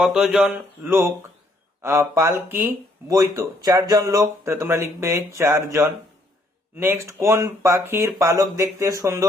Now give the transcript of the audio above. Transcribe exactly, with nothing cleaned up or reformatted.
কতজন লোক পালকি বইতো? চারজন লোক, তাহলে তোমরা লিখবে চারজন। নেক্সট, কোন পাখির পালক দেখতে সুন্দর?